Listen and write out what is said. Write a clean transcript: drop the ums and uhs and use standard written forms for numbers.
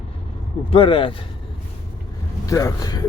Вперед. Так.